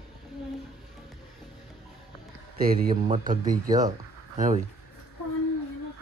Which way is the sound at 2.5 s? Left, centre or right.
Right.